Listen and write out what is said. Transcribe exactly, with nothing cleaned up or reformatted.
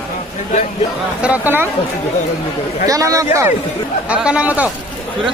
Sir आपका नाम क्या नाम है आपका? आपका नाम बताओ।